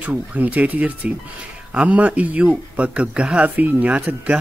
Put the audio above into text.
Himteeti jirti. Amma iyyuu bakka gahaa fi nyaata gahaa.